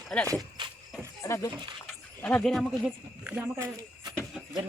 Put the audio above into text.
અલા અલા અલા ઘેર આમાં કઈ ઘેર, અલા આમાં કઈ.